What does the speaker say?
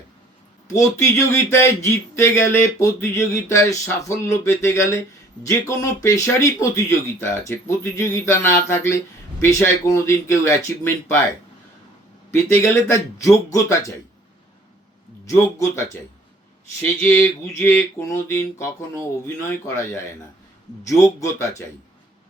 প্রতিযোগিতায় জিততে গেলে, প্রতিযোগিতায় সাফল্য পেতে গেলে যে কোনো পেশারই প্রতিযোগিতা আছে। প্রতিযোগিতা না থাকলে পেশায় কোনো দিন কেউ অ্যাচিভমেন্ট পায়? পেতে গেলে তার যোগ্যতা চাই, যোগ্যতা চাই। সেজে গুজে কোনো দিন কখনো অভিনয় করা যায় না, যোগ্যতা চাই।